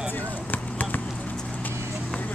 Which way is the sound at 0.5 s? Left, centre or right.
Left.